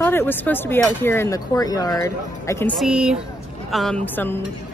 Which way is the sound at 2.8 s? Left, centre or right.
Centre.